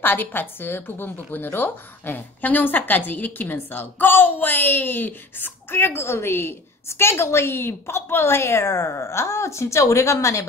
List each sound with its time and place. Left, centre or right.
0.0 s a woman's voice: left
5.9 s a woman's voice: left